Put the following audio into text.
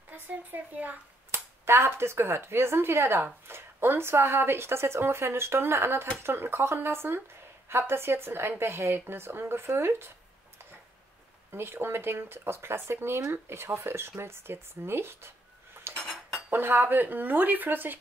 Da sind wir wieder. Da habt ihr es gehört. Wir sind wieder da. Und zwar habe ich das jetzt ungefähr eine Stunde, anderthalb Stunden kochen lassen. Habe das jetzt in ein Behältnis umgefüllt. Nicht unbedingt aus Plastik nehmen. Ich hoffe, es schmilzt jetzt nicht. Und habe nur die Flüssigkeit.